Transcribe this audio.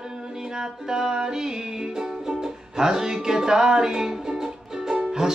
になったり弾けたり。